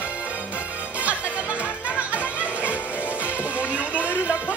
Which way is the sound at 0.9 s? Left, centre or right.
Right.